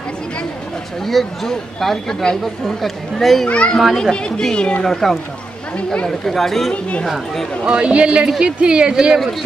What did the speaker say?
अच्छा, ये जो कार के ड्राइवर थे उनका क्या? नहीं, वो मालिक खुद ही वो लड़का उनका लड़का गाड़ी। हाँ। और ये लड़की थी, ये।